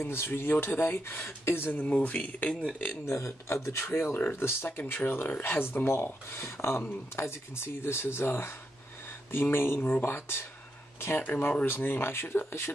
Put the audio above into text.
In this video today is in the movie. In the trailer, the second trailer has them all. As you can see, this is the main robot. Can't remember his name. I should.